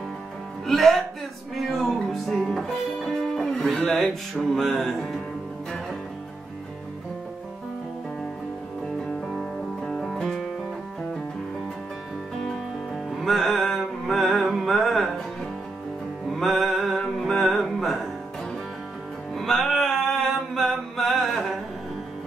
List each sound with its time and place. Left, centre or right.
0.7 s speech: centre
1.5 s music: centre
9.8 s music: centre
12.4 s music: centre
16.3 s music: centre
19.3 s music: centre